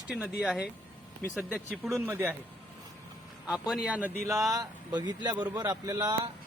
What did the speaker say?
नदी आहे. मी सध्या चिपळूणमध्ये आहे. आपण या नदीला बघितल्याबरोबर आपल्याला